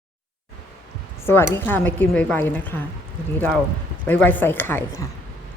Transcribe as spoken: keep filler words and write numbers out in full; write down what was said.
สวัสดีค่ะมากินไวๆนะคะวันนี้เราไวๆใส่ไข่ค่ะ